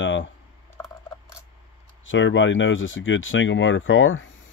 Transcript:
So everybody knows it's a good single motor car.